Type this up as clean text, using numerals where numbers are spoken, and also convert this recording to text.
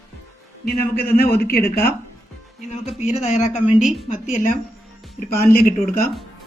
ഇനി നമുക്കിതൊന്ന് ഒതുക്കിയെടുക്കാം. ഇനി നമുക്ക് പീര തയ്യാറാക്കാൻ വേണ്ടി മത്തിയെല്ലാം ഒരു പാനിലേക്ക് ഇട്ട് കൊടുക്കാം.